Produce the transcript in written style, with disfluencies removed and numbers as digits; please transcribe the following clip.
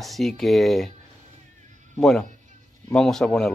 Así que, bueno, vamos a ponerlo.